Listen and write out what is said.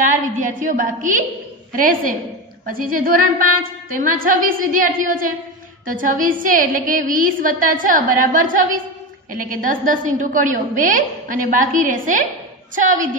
4 વિદ્યાર્થીઓ બાકી રહેશે. પછી છે ધોરણ 5, તો એમાં 26 વિદ્યાર્થીઓ છે. તો 26 છે એટલે કે 20 વત્તા 6 બરાબર 26, એટલે કે 10 10ની ટુકડીઓ 2 અને બાકી રહેશે 6 વિદ્યાર્થીઓ.